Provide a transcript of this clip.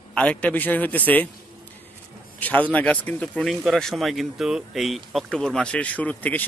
আরেকটা বিষয় হইতেছে, সাজনা গাছ কিন্তু প্রুনিং করার সময় কিন্তু এই অক্টোবর মাসের শুরু থেকে।